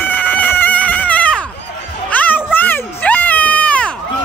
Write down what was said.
All right, yeah!